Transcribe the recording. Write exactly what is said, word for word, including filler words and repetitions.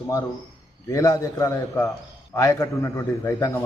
సుమారు వేలాది ఎకరాల యొక్క ఆయకట్టు ఉన్నటువంటి రైతాంగం.